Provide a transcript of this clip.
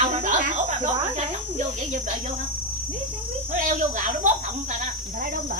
Nó đỡ khổ ra đốt cho vô vậy vô đợi vô hả? Nó leo vô gạo nó bóp họng ta đó. Người ta lấy đốt.